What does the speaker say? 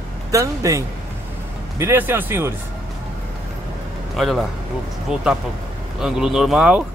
também. Beleza, senhoras e senhores? Olha lá, vou voltar para o ângulo normal.